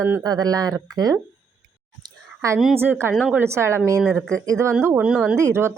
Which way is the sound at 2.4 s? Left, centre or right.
Right.